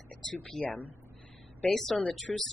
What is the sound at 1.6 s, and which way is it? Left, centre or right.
Speech, centre.